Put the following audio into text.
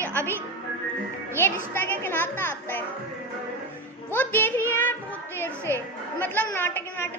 अभी ये रिश्ता क्या कहलाता आता है, वो देख रही है बहुत देर से, मतलब नाटक नाटक।